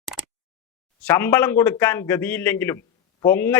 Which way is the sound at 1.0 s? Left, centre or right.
Centre.